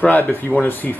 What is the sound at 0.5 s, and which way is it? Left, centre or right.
Speech, right.